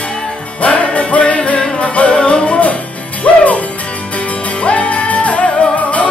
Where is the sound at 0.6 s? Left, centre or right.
Left.